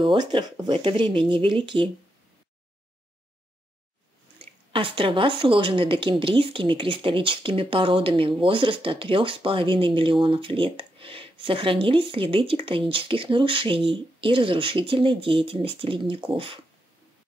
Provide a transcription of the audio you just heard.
Остров в это время невелики. Острова сложены докембрийскими кристаллическими породами возраста 3,5 миллионов лет. Сохранились следы тектонических нарушений и разрушительной деятельности ледников.